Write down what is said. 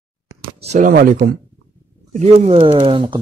السلام عليكم. اليوم.